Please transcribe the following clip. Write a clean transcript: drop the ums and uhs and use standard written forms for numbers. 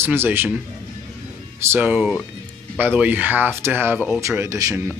Customization. So, by the way, you have to have Ultra Edition.